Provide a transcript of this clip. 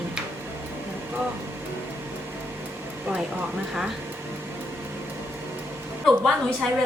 แล้วก็ ปล่อยออกนะคะ สรุปว่าหนุ้ยใช้เว